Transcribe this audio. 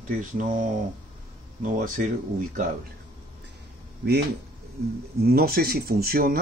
Entonces no va a ser ubicable. Bien, no sé si funciona.